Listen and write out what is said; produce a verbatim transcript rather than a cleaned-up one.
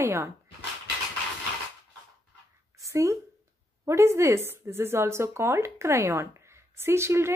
Crayon. See, what is this? This is also called crayon. See children.